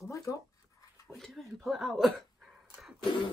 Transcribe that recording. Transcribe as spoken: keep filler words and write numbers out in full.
Oh my god, what are you doing? Pull it out.